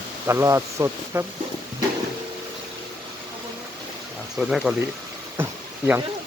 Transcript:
ตลาดสดครับ ตลาดสดในเกาหลี ยัง